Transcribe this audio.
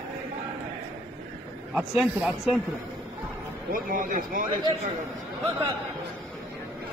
От центра, от центра. Вот молодец, молодец, вот так вот.